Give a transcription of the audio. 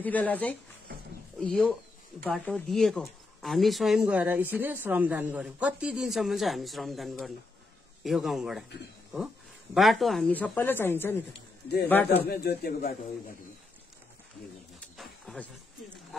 त्यति बेला चाहिँ यो बाटो दिएको हामी स्वयं गएर यसरी नै श्रमदान गर्यौँ। कति दिनसम्म चाहिँ हामी श्रमदान गर्नु यो गाउँबाट हो? बाटो हामी सबैलाई चाहिन्छ नि त। बाटो जोतिएको बाटो हो यो बाटो। हजुर।